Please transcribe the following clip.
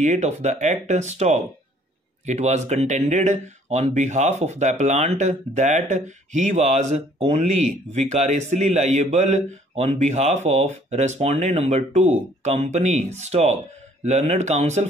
8 of the Act. Stop. It was contended on behalf of the appellant that he was only vicariously liable on behalf of respondent number 2 company. Stop. Learned counsel